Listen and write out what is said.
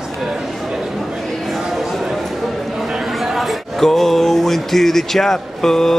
Going to the chapel.